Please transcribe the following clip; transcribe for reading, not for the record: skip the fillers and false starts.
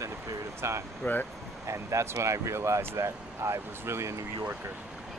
Extended period of time. Right. And that's when I realized that I was really a New Yorker.